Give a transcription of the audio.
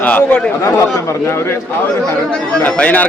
അതാണ് സത്യം പറഞ്ഞ ഒരു ആ ഒരു ഹരം. ഫൈൻ.